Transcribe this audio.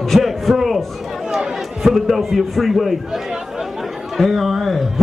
Jack Frost, Philadelphia Freeway. ARS.